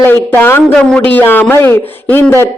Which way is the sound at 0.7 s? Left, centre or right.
Centre.